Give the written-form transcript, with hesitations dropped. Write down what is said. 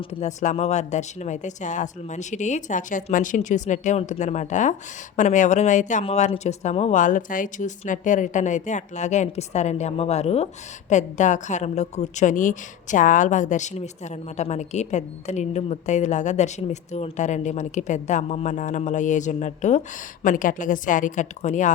ఉంటుంది అసలు అమ్మవారి దర్శనం అయితే. అసలు మనిషిని సాక్షాత్ మనిషిని చూసినట్టే ఉంటుందన్నమాట. మనం ఎవరైతే అమ్మవారిని చూస్తామో వాళ్ళ సాయి చూసినట్టే రిటర్న్ అయితే అట్లాగే అనిపిస్తారండి అమ్మవారు. పెద్ద ఆకారంలో కూర్చొని చాలా బాగా దర్శనమిస్తారనమాట మనకి. పెద్ద నిండు ముత్తైదులాగా దర్శనమిస్తూ ఉంటారండి మనకి. పెద్ద అమ్మమ్మ నానమ్మల ఏజ్ ఉన్నట్టు మనకి అట్లాగా శారీ కట్టుకొని.